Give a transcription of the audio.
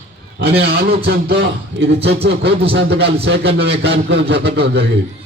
అనే ఆలోచనతో ఇది చర్చ కోటి సంతకాల సేకరణ అనే కార్యక్రమం చేపట్టడం జరిగింది.